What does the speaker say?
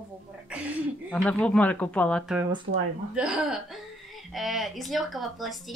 В обморок. Она в обморок упала от твоего слайма. Да. Из легкого пластилина.